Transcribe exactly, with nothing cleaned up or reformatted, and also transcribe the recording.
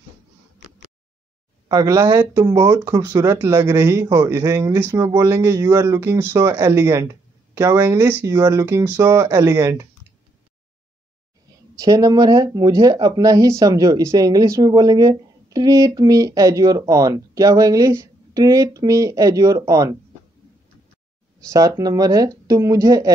अगला है, तुम बहुत खूबसूरत लग रही हो। इसे इंग्लिश में बोलेंगे you are looking so elegant. क्या हुआ English? You are looking so elegant. छः नंबर है, मुझे अपना ही समझो। इसे इंग्लिश में बोलेंगे treat me as your own. क्या हुआ English? Treat me as your own. सात नंबर है, तुम मुझे।